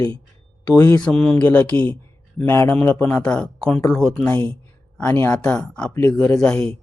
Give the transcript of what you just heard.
तोही समजून गेला की मॅडमला पण आता कंट्रोल होत नाही आणि आता आपली गरज आहे.